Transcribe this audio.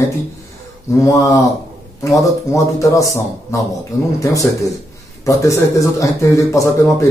Uma adulteração na moto. Eu não tenho certeza. Para ter certeza, a gente teria que passar por uma perícia.